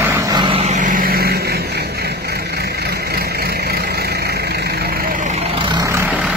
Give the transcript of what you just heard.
(no speech)